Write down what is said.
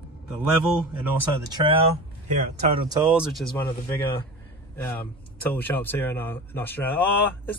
The level and also the trowel here at Total Tools, which is one of the bigger tool shops here in Australia. Oh,